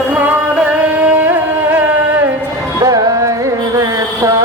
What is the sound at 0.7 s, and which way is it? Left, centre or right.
Carnatic music, right.